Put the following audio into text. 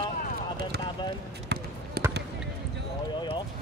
8分8分，有有有。